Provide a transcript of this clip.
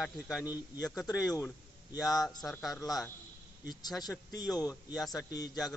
ठिकाणी एकत्र येऊन या सरकारला इच्छाशक्ती येवो यासाठी जागृत.